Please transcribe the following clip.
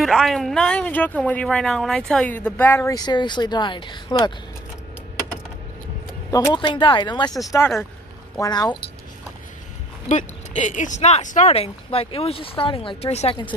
Dude, I am not even joking with you right now when I tell you the battery seriously died. Look. The whole thing died, unless the starter went out. But it's not starting. Like, it was just starting like 3 seconds ago.